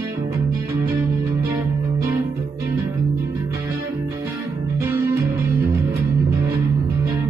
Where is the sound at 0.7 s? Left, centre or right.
Centre.